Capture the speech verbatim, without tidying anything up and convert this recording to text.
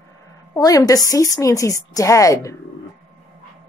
William, deceased means he's dead.